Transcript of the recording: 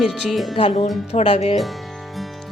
मिरची घालून थोडा वेळ.